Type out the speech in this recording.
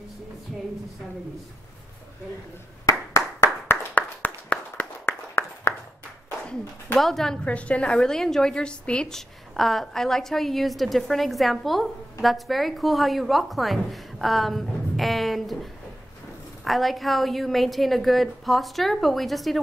Distance training to 70s. Thank you. Well done, Christian. I really enjoyed your speech. I liked how you used a different example. That's very cool how you rock climb. And I like how you maintain a good posture, but we just need to